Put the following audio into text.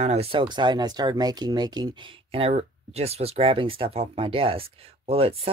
I was so excited, and I started making, and I just was grabbing stuff off my desk. Well, it